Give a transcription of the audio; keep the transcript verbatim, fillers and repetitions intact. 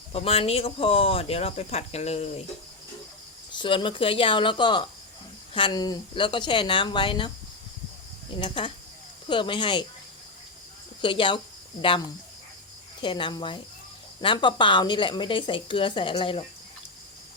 ประมาณนี้ก็พอ เดี๋ยวเราไปผัดกันเลย ส่วนมะเขือยาวแล้วก็ หั่นแล้วก็แช่น้ำไว้เนาะ นี่นะคะ เพื่อไม่ให้ มะเขือยาวดำ แช่น้ำไว้ น้ำเปล่าๆนี่แหละไม่ได้ใส่เกลือใส่อะไรหรอก